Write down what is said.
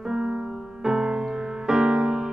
(no speech)